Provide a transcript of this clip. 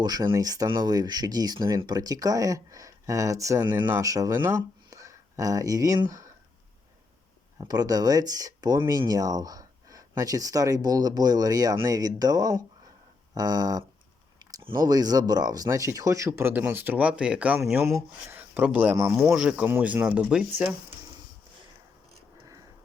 Ошений встановив, що дійсно він протікає. Це не наша вина. І він, продавець, поміняв. Значить, старий бойлер я не віддавав, новий забрав. Значить, хочу продемонструвати, яка в ньому проблема. Може, комусь знадобиться.